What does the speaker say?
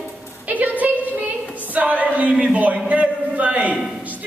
If you'll teach me. Certainly, me boy, no fine.